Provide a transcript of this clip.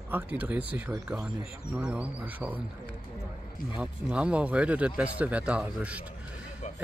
Ach, die dreht sich heute gar nicht. Naja, mal schauen. Nun haben wir auch heute das beste Wetter erwischt.